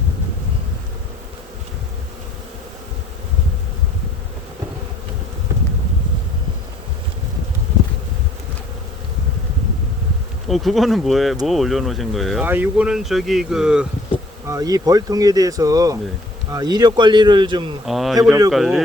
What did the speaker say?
그거는 뭐예요? 뭐 올려놓으신 거예요? 아, 이거는 저기 이 벌통에 대해서 네. 이력 관리를 좀 해보려고. 이력 관리?